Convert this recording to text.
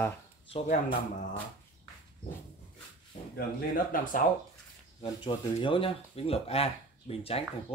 Shop em nằm ở đường Liên ấp 56, gần chùa Từ Hiếu nhá, Vĩnh Lộc A, Bình Chánh, thành phố.